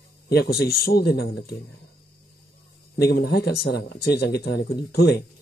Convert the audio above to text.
Iakosa Isolde nangnikenga. Unigimin hai ka·sarang, an·chingni janggi tanganiko nipile,